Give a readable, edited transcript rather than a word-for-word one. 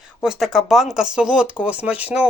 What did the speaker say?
Ось така банка солодкого, смачного.